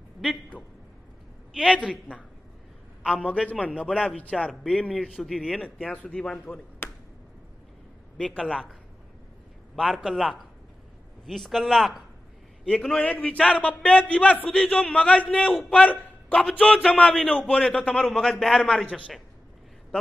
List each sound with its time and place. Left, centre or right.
0.2 s a man's voice: centre
1.9 s a man's voice: centre
3.4 s a man's voice: centre
5.0 s a man's voice: centre
5.6 s a man's voice: centre
6.8 s a sound: left
8.2 s a man's voice: centre
9.8 s a man's voice: centre
12.6 s a man's voice: centre
18.0 s a man's voice: centre